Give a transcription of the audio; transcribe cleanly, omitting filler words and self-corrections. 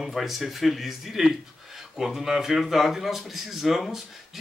Vai ser feliz direito. Quando na verdade nós precisamos de